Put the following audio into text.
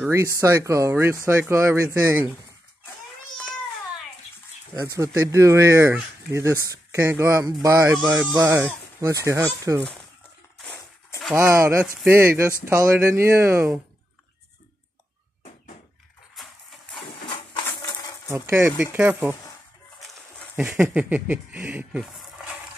Recycle, recycle everything. That's what they do here. You just can't go out and buy, buy, buy unless you have to. Wow, that's big. That's taller than you. Okay, be careful.